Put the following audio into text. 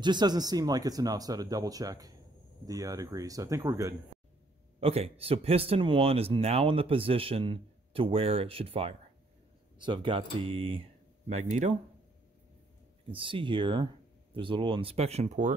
It just doesn't seem like it's enough, so I had to double check the degrees. So I think we're good. Okay, so piston one is now in the position to where it should fire. So I've got the magneto. You can see here, there's a little inspection port.